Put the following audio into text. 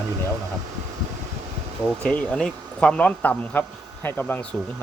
อยู่แล้วนะครับ โอเค อันนี้ความร้อนต่ำครับ ให้กำลังสูง